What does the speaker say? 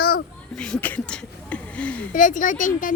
Let's go tingnan.